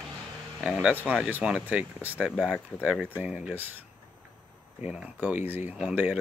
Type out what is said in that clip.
And that's why I just want to take a step back with everything and just, you know, go easy one day at a